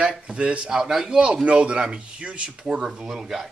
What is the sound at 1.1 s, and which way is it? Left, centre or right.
A man's voice, right.